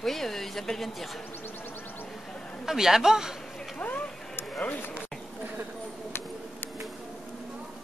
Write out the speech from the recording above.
Oui, Isabelle vient de dire. Ah mais il y a un banc. Ah oui.